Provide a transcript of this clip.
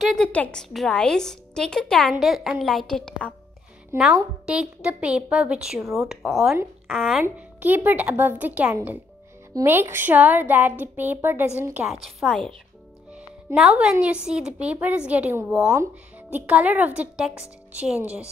After the text dries, take a candle and light it up. Now take the paper which you wrote on and keep it above the candle. Make sure that the paper doesn't catch fire. Now when you see the paper is getting warm, the color of the text changes.